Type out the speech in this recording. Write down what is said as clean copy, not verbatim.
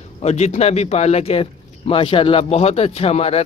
और जितना भी पालक है माशाल्लाह बहुत अच्छा हमारा।